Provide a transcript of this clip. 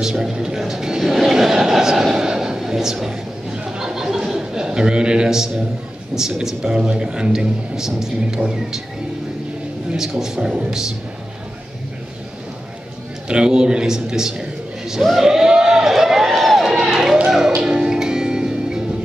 Record yet. So that's why. I wrote it as it's about like an ending of something important. And it's called Fireworks. But I will release it this year. So.